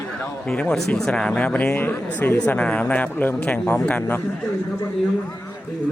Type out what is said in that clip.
มีทั้งหมด 4 สนามนะครับ วันนี้ 4 สนามนะครับ เริ่มแข่งพร้อมกันเนาะ ครับวันนี้